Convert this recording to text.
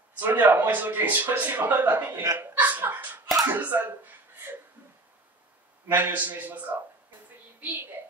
それではもう一度検証してもらうために、春さん、何を指名しますか？次 B で。